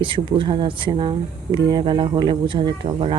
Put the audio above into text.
কিছু বোঝা যাচ্ছে না, দিনের বেলা হলে বোঝা যেত, আবার।